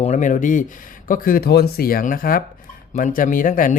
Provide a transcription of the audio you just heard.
และเมโลดี้ก็คือโทนเสียงนะครับ มันจะมีตั้งแต่